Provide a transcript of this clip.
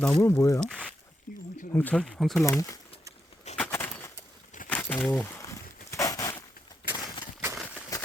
나무는 뭐예요? 황철? 황철나무? 오.